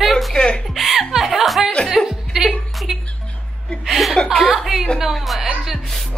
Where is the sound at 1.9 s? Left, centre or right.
Centre.